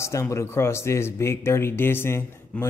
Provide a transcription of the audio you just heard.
Stumbled across this Big 30 Dissin'